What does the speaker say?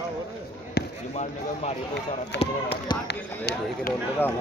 ये मारने का मारे तो सारा।